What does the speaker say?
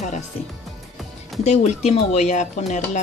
Así. De último voy a poner la